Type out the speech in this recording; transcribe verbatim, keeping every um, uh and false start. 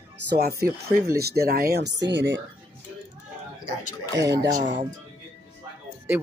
So I feel privileged that I am seeing it. I got you, baby. I And got you. um, it.